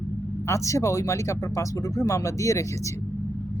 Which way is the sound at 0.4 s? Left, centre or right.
Left.